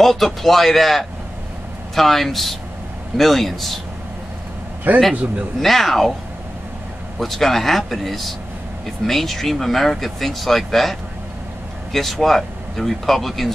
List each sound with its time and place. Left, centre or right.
0.0 s speech: centre
5.1 s a man's voice: right
5.6 s speech: centre
7.2 s speech: centre